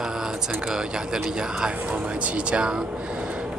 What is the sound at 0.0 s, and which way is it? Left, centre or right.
Speech, centre.